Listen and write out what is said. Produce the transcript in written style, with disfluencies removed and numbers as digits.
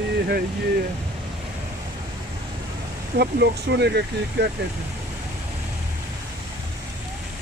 ये है, ये है। सब लोग सुनेगा कि क्या कहते हैं।